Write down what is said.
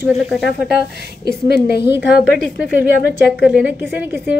मतलब कटा फटा इसमें नहीं था, बट इसमें फिर भी आपने चेक कर लेना, किसी न किसी।